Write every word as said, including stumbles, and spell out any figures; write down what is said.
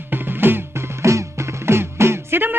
Chidambaram.